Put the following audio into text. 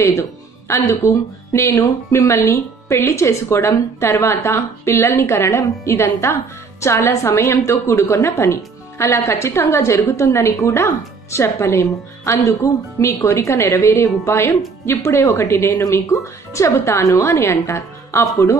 లేదు. అందుకు నేను మిమ్మల్ని పెళ్లి చేసుకోవడం, తర్వాత పిల్లల్ని కనడం ఇదంతా చాలా సమయంతో కూడుకున్న పని. అలా ఖచ్చితంగా జరుగుతుందని కూడా చెప్పలేము. అందుకు మీ కోరిక నెరవేరే ఉపాయం ఇప్పుడే ఒకటి నేను మీకు చెబుతాను అని అంటారు. అప్పుడు.